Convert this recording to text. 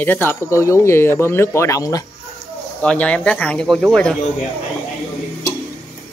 Thích hợp cho cô chú gì bơm nước bỏ đồng thôi. Rồi nhờ em test hàng cho cô chú đây thôi.